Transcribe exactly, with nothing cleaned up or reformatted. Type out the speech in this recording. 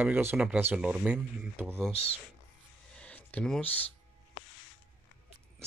Amigos, un abrazo enorme a todos. Tenemos.